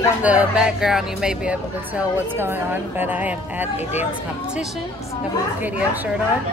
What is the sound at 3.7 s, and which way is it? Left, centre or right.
Speech, centre.